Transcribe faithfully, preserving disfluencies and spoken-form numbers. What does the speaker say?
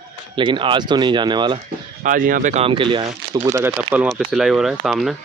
लेकिन आज तो नहीं जाने वाला। आज यहाँ पे काम के लिए आया। सुबुदा का चप्पल वहाँ पे सिलाई हो रहा है सामने।